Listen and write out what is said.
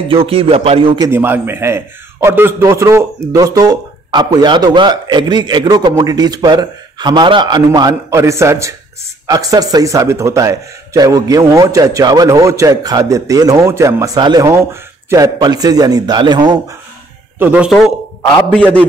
जो कि व्यापारियों के दिमाग में है। और दोस्तों आपको याद होगा एग्रो कमोडिटीज पर हमारा अनुमान और रिसर्च अक्सर सही साबित होता है, चाहे वो गेहूं हो, चाहे चावल हो, चाहे खाद्य तेल हो, चाहे मसाले हो, चाहे पल्सेज यानी दालें हो। तो दोस्तों आप भी यदि